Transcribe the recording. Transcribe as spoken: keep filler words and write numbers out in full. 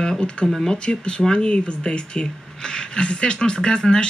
От към емоция, послание и въздействие. Аз се сещам сега за нашия